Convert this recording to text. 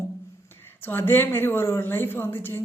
So அதேமாரி ஒரு லைஃப்பை வந்து சேஞ்ச்.